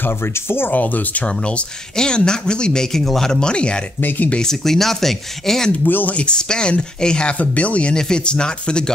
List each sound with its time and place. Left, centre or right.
0.0 s speech: left
0.7 s speech: left
1.2 s speech: left
4.0 s speech: left
4.4 s speech: centre
5.9 s speech: left
6.1 s speech: centre
7.3 s speech: left
7.9 s speech: centre